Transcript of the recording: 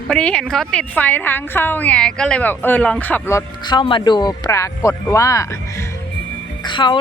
พอดีเห็นเขาติดไฟทางเข้าไง ก็เลยแบบเออลองขับรถเข้ามาดูปรากฏว่า เขา